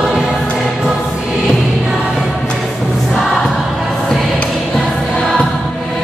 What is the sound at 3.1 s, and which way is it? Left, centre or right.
Choir, centre.